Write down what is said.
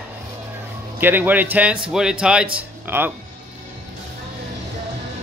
Getting very tense, very tight.